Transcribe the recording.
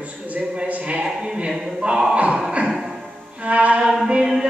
Because everybody's happy and having a ball. I'll be.